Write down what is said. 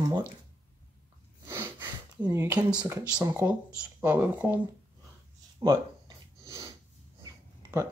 Somewhat. And you can still catch some colds, a little cold, but.